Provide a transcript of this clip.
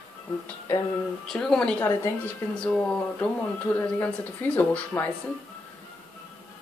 Und Entschuldigung, wenn ihr gerade denkt, ich bin so dumm und tue da die ganze Zeit die Füße hochschmeißen.